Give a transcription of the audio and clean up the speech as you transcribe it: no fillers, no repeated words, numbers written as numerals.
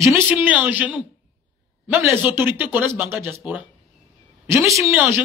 Je me suis mis en genoux. Même les autorités connaissent Mbanga Diaspora. Je me suis mis en genoux.